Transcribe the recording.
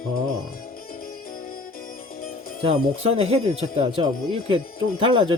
자, 목선에 해리를 쳤다. 자, 뭐 이렇게 좀 달라졌.